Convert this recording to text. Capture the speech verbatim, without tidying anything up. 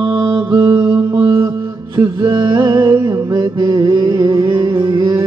Adımı süzemedim.